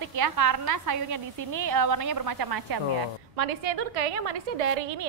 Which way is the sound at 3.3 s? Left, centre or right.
Right.